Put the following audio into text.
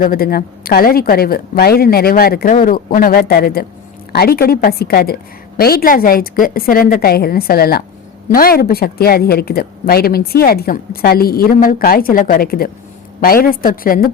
உதவுதுங்க. Calorie குறைவு, வயிறு நிறைவா இருக்கிற ஒரு உணவை தருது. அடிக்கடி பசிக்காது. வெயிட் லாஸ் டயட்டுக்கு சிறந்த காய்கறின்னு சொல்லலாம். நோய் எதிர்ப்பு சக்தியை அதிகரிக்குது. வைட்டமின் சி அதிகம். சளி, இருமல், காய்ச்சலை குறைக்குது. வைரஸ் தொற்றுலேருந்து